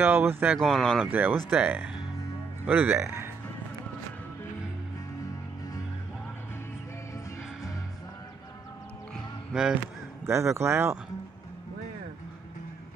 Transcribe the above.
Yo, what's that going on up there? What's that? What is that? Man, that's a cloud? Where?